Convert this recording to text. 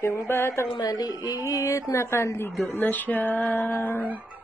Yung batang maliit, nakaligo na siya.